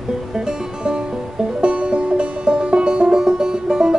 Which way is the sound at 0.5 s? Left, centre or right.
Centre.